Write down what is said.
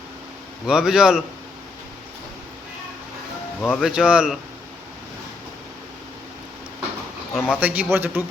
ঘুমাবি চল, ঘুমাবে চল। ওর মাথায় কি পড়ছে? টুপি।